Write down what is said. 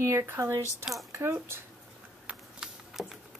New York Colors top coat.